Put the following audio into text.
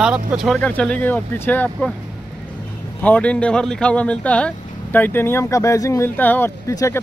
भारत को छोड़कर चली गई। और पीछे आपको फोर्ड इंडेवर लिखा हुआ मिलता है, टाइटेनियम का बैजिंग मिलता है और पीछे के।